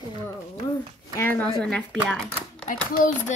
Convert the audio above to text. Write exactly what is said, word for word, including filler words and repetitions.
Whoa. And also an F B I. I closed it.